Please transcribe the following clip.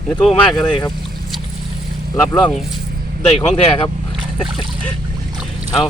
หรือโทรมาก็ได้ครับ รับรองได้ของแท้ครับ เอา